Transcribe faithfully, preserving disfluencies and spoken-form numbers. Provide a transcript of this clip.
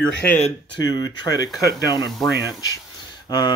Your head to try to cut down a branch. Uh,